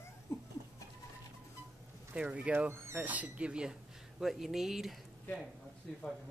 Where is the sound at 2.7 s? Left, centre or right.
Right.